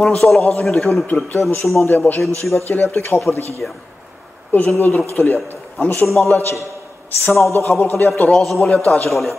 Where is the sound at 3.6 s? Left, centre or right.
Centre.